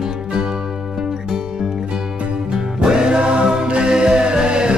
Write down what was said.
When I'm dead.